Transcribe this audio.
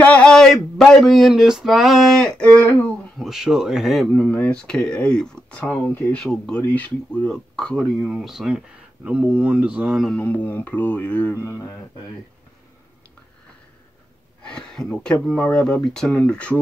KA baby in this thing. What's up? What happening, man? It's KA for Tone K so good he sleep with a cutty, you know what I'm saying? Number one designer, number one plug, you hear me, man? Hey. You know, keeping my rap, I be telling the truth.